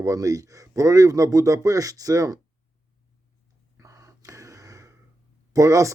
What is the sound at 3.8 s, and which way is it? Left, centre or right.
Gasp, right.